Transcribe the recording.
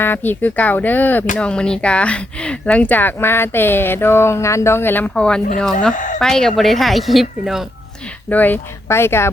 พี่คือเก่าเด้อพี่น้องมื้อนี้กา หลังจากมาแต่ดองงานดองเอื้อยลำพรพี่น้องเนาะไปกับบริถ่ายคลิปพี่น้อง โดยไปกับ